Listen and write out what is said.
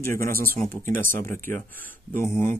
Agora nós vamos falar um pouquinho dessa obra aqui, ó, Dom Juan.